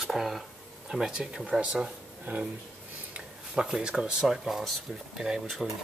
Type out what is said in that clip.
Power Homematic compressor. Luckily it's got a sight glass. We've been able to